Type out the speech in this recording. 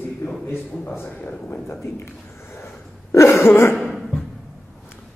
Es un pasaje argumentativo.